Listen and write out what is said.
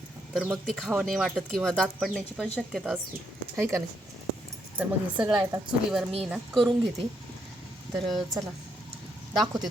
तर मग ती खावं नाही वाटत किंवा दात पडण्याची पण शक्यता असते, आहे का नाही? तर मग हे सगळं आता चुलीवर मी ना करून घेते. तर चला दाखवते.